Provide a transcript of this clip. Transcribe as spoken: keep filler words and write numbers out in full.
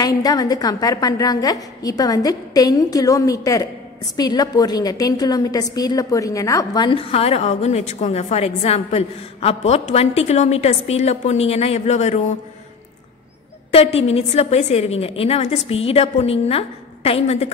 Time தான் வந்து compare பண்ணுறாங்க. இப்போ வந்து டென் கிலோமீட்டர் ஸ்பீடில் போடுறீங்க, டென் கிலோமீட்டர் ஸ்பீடில் போடுறீங்கன்னா ஒன் ஹவர் ஆகும்னு வச்சுக்கோங்க ஃபார் எக்ஸாம்பிள். அப்போது டுவெண்ட்டி கிலோமீட்டர் ஸ்பீடில் போனீங்கன்னா எவ்வளோ வரும்? தேர்ட்டி மினிட்ஸில் போய் சேருவீங்க. ஏன்னா வந்து ஸ்பீடாக போனீங்கன்னா டைம் வந்து.